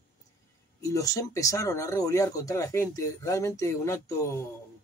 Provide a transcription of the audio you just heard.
Y los empezaron a revolear contra la gente. Realmente un acto.